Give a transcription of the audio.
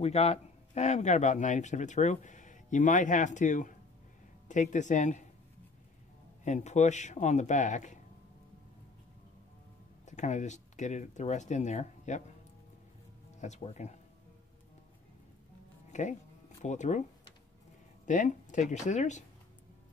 We got about 90% of it through. You might have to take this end and push on the back to kind of just get it the rest in there. Yep, that's working. Okay, pull it through. Then take your scissors.